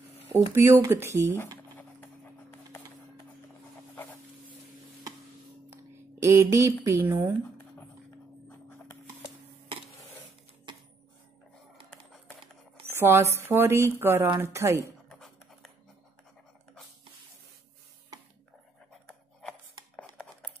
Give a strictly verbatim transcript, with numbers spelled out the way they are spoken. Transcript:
ઉપયોગથી એડીપીનું ફોસ્ફોરીકરણ થઈ.